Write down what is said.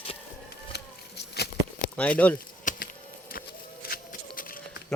Mga idol.